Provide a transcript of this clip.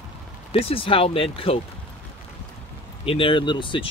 This is how men cope in their little situation.